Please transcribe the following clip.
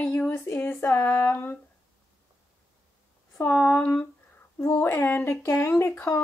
Use is from Wooh and the Gang. They call.